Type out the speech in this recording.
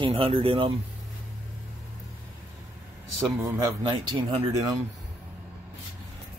1,500 in them. Some of them have 1,900 in them.